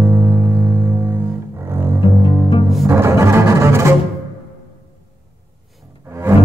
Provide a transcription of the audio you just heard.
(no speech)